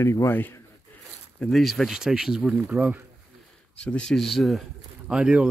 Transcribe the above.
Any way, then these vegetations wouldn't grow. So this is ideal.